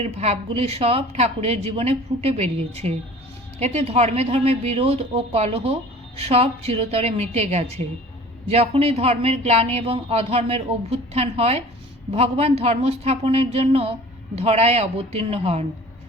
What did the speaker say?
ভাবগুলি সব ঠাকুরের জীবনে ফুটে বেরিয়েছে। এতে ধর্মে ধর্মে বিরোধ ও কলহ সব চিরতরে মিটে গেছে। যখনই ধর্মের গ্লানি এবং অধর্মের অভ্যুত্থান হয়, ভগবান ধর্মস্থাপনের জন্য ধরায় অবতীর্ণ হন।